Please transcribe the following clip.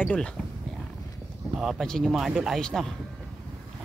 Idol. Ayan. Pansin nyo mga idol, ayos na.